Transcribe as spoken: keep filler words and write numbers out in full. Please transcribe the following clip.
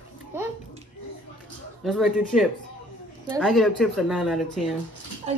Let's rate the chips. I give the chips a nine out of ten.